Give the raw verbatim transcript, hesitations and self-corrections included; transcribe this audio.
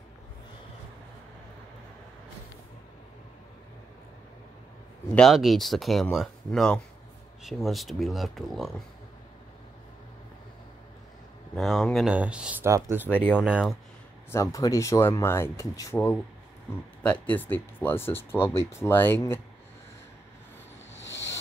Dog eats the camera. No. She wants to be left alone. Now I'm gonna stop this video now, because I'm pretty sure my control that Disney Plus is probably playing.